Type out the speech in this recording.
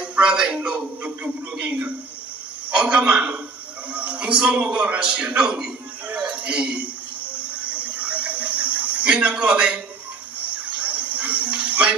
Brother-in-law, Dr. Oburu Oginga. Okamano, musomo go Russia, donge? Eh. Mina Kodhe, my